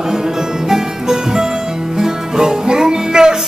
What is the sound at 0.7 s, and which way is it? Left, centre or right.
Music, centre.